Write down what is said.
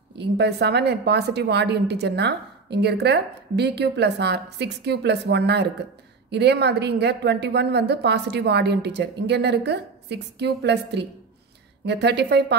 இப்போ 7 positive add இன்டிஜர்னா இங்கே இருக்கிற b q plus r 6q plus 1ஆக இருக்குது. இதே மாதிரி இங்கே 21 வந்து positive add integer, இங்கே என்ன இருக்குது? 6q plus 3. இங்கே 35.